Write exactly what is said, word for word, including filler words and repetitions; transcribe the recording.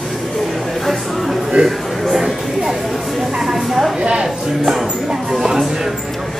Yes, you know. You want it?